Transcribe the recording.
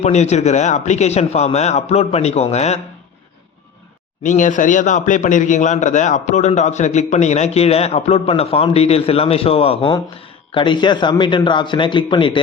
பண்ணி வச்சிருக்கிற அப்ளிகேஷன் ஃபார்மை அப்லோட் பண்ணிக்கோங்க. நீங்கள் சரியாக தான் அப்ளை பண்ணியிருக்கீங்களான்றதை அப்லோடுன்ற ஆப்ஷனை கிளிக் பண்ணிங்கன்னா கீழே அப்லோட் பண்ண ஃபார்ம் டீட்டெயில்ஸ் எல்லாமே ஷோ ஆகும். கடைசியாக சப்மிட்ன்ற ஆப்ஷனை கிளிக் பண்ணிவிட்டு.